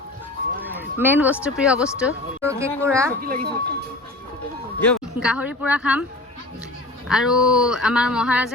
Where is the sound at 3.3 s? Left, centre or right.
Right.